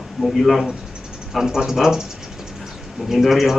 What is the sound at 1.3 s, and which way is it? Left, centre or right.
Speech, centre.